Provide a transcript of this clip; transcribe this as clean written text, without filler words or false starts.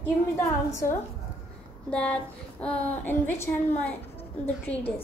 Give me the answer that in which hand the treat is.